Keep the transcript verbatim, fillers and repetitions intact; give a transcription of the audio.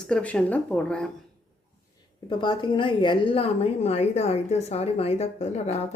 டிஸ்கிரிப்ஷனில் போடுறேன். இப்போ பார்த்தீங்கன்னா எல்லாமே மைதா, இது சாரி, மைதாக்கு பதிலாக ரவை.